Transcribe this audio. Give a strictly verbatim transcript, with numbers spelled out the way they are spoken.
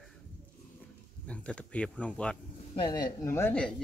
នឹងទស្សនភាពក្នុងវត្ត នេះនេះមើលនេះ។